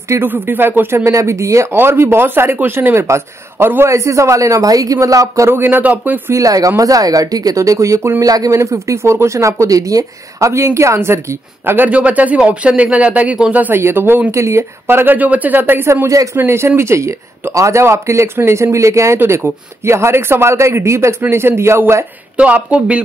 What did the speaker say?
50 to 55 question मैंने अभी दिए और भी बहुत सारे क्वेश्चन है मेरे पास, और वो ऐसे सवाल है ना भाई कि मतलब आप करोगे ना तो आपको एक फील आएगा, मजा आएगा, ठीक है। तो देखो ये कुल मिला के मैंने 54 क्वेश्चन आपको दे दिए। अब ये इनके आंसर की, अगर जो बच्चा सिर्फ ऑप्शन देखना चाहता है कि कौन सा सही है तो वो उनके लिए, पर अगर जो बच्चा चाहता है कि सर मुझे एक्सप्लेनेशन भी चाहिए तो आ जाओ, आपके लिए एक्सप्लेनेशन भी लेके आए। तो देखो ये हर एक सवाल का एक डीप एक्सप्लेनेशन दिया हुआ है, तो आपको बिल्कुल।